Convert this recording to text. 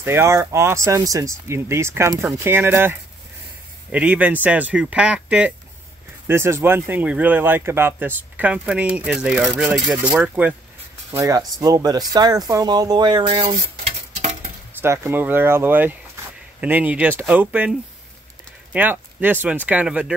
They are awesome since these come from Canada. It even says who packed it. This is one thing we really like about this company is they are really good to work with. I got a little bit of styrofoam all the way around. Stack them over there all the way. And then you just open. Yeah, this one's kind of a